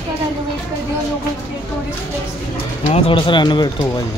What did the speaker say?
Renovate कर दिया लोगों के टूरिस्ट प्लेस के लिए। हाँ, थोड़ा सा रेनोवेट तो हुआ ही है।